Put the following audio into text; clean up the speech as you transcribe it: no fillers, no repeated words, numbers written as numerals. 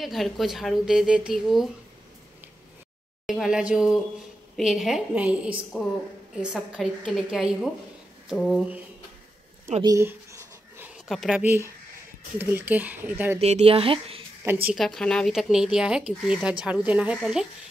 घर को झाड़ू दे देती हूँ। ये वाला जो पेड़ है मैं इसको ये सब खरीद के लेके आई हूँ। तो अभी कपड़ा भी धुल के इधर दे दिया है। पंछी का खाना अभी तक नहीं दिया है क्योंकि इधर झाड़ू देना है पहले।